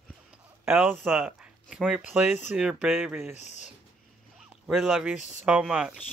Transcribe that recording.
Elsa, can we please see your babies? We love you so much.